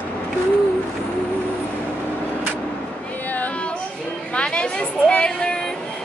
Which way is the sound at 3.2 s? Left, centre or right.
Left.